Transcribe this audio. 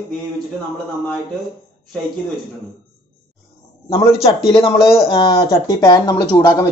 വേവിച്ചിട്ട് നമ്മൾ നന്നായിട്ട് ഷേക്ക് ചെയ്ത് വെച്ചിട്ടുണ്ട്. നമ്മളൊരു ചട്ടിയിൽ നമ്മൾ ചട്ടി പാൻ നമ്മൾ ചൂടാക്കാൻ.